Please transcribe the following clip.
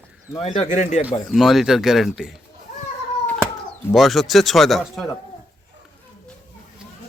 9 litre guarantee একবারে। 9 litre guarantee. বয়স হচ্ছে 6 দাঁত। 6 দাঁত।